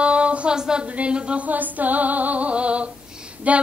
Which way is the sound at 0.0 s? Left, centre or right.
Right.